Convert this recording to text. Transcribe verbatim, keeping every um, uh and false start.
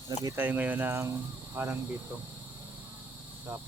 Lagay tayo ngayon ng harang dito sa.